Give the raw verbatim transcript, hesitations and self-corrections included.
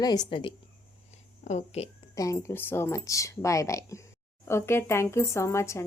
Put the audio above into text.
ఇస్తుంది. Okay, thank you so much. Bye bye. Okay, thank you so much అండి.